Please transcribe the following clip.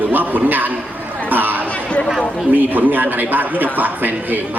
รือว่าผลงาน มีผลงานอะไรบ้างที่จะฝากแฟนเพลง